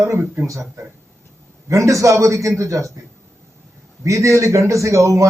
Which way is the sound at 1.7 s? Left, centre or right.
Right.